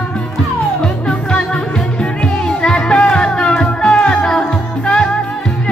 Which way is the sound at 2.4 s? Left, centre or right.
Centre.